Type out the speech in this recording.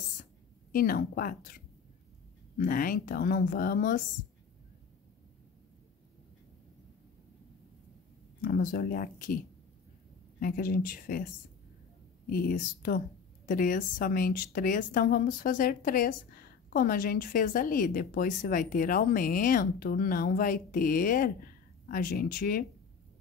E não 4, né? Então, não vamos olhar aqui, né, que a gente fez. Isto, 3, somente 3, então, vamos fazer 3, como a gente fez ali. Depois, se vai ter aumento, não vai ter, a gente